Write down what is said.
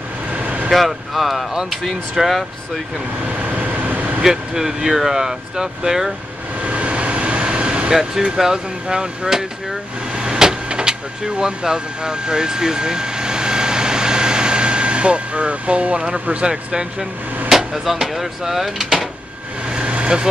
Got on-scene straps so you can get to your stuff there. Got 2,000 pound trays here, or two 1,000 pound trays, excuse me. Full 100% extension as on the other side. This